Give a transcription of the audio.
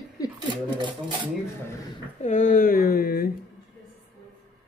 É um negócio tão simples, cara. Ai, ai, ai.